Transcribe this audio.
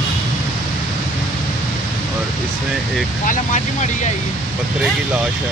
और इसमें एक बकरे की लाश है।